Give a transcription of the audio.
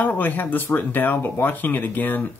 I don't really have this written down, but watching it again,